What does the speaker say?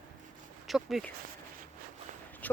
Çok büyük.